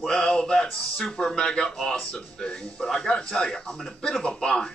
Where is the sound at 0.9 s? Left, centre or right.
Centre.